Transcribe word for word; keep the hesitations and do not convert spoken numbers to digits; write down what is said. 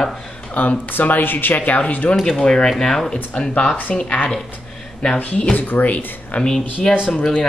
Um, somebody you should check out. He's doing a giveaway right now. It's Unboxing Addict. Now, he is great. I mean, he has some really nice